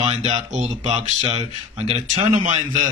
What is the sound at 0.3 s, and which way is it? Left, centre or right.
A man's voice, right.